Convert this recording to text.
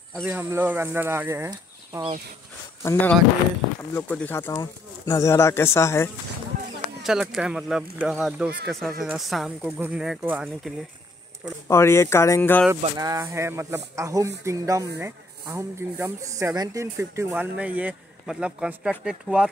अभी हम लोग अंदर आ गए हैं और अंदर आके हम लोग को दिखाता हूँ नज़ारा कैसा है। अच्छा लगता है मतलब दोस्त के साथ शाम को घूमने को आने के लिए। और ये कारेंघर बनाया है मतलब अहोम किंगडम ने, अहोम किंगडम 1751 में ये मतलब कंस्ट्रक्टेड हुआ।